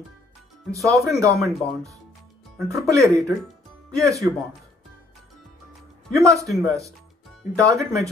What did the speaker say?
In sovereign government bonds and AAA rated PSU bonds. You must invest in target maturity.